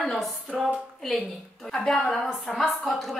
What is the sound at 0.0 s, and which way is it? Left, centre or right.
Speech, centre.